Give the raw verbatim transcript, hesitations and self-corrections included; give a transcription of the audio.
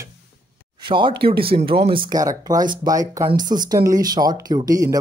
Short Q T syndrome is characterized by consistently short Q T interval.